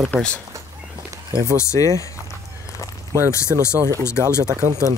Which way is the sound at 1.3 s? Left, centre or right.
Right.